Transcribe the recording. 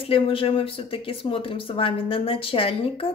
Если мы все-таки смотрим с вами на начальника,